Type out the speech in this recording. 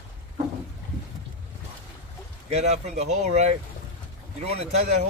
Get out from the hole, right? You don't want to tie that hole.